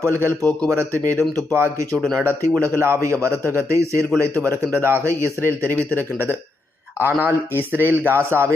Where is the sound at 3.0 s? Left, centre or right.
Right.